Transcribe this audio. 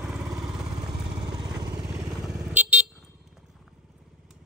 (no speech)